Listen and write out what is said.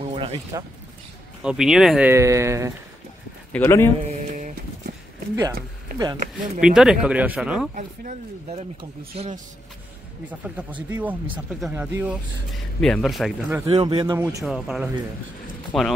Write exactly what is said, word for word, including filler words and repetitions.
Muy buena vista. Opiniones de, de Colonia. Eh, bien, bien, bien, bien. Pintoresco, creo yo, ¿no? Al final daré mis conclusiones, mis aspectos positivos, mis aspectos negativos. Bien, perfecto. Me lo estuvieron pidiendo mucho para los videos. Bueno.